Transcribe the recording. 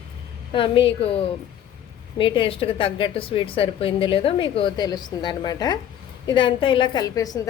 మీకు మీ టేస్ట్కి తగ్గట్టు స్వీట్ సరిపోయిందో లేదో మీకు తెలుస్తుంది అనమాట. ఇదంతా ఇలా కలిపేసిన.